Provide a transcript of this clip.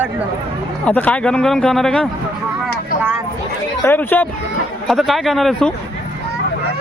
आता काय गरम गरम खाणार आहे का? ए ऋषभ, आता काय खाणार आहेस तू?